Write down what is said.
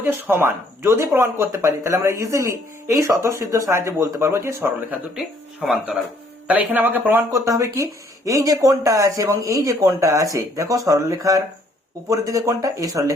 যে সমান। যদি প্রমাণ করতে পারি, তাহলে আমরা ইজিলি এই স্বতঃসিদ্ধ সাহায্যে বলতে পারবো যে সরলরেখা দুটি সমান্তরাল। তাহলে এখানে আমাকে প্রমাণ করতে হবে কি, এই যে কোণটা আছে এবং এই যে কোণটা আছে, দেখো সরলরেখার উপরের দিকে কোণটা, এই সরলরেখা।